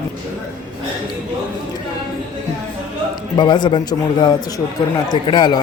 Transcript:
बाबासाहेबांच्या मूळ गावाचा शोध करून आता इकडे आलो.